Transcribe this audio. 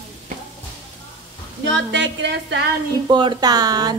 No te creas tan importante.